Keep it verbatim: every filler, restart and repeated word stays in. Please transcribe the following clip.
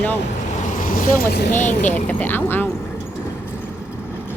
น้อง เครื่องว่าสิแห้งแดดก็แต่เอาเอา